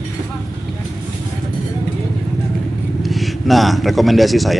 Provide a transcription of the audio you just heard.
Nah, rekomendasi saya.